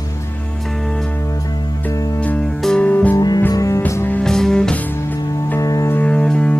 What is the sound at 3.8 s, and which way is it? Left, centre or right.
Music, left.